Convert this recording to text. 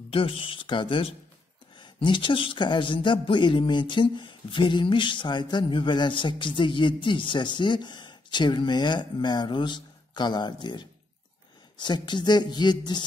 4 sutkadır. Neçə sutka ərzində bu elementin verilmiş sayda nüvələrin 8-də 7 hissəsi çevrilməyə məruz qalar deyir. 8-də 7-si.